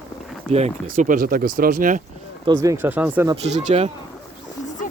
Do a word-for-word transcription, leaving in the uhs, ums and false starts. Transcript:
Pięknie, super, że tak ostrożnie. To zwiększa szanse na przeżycie.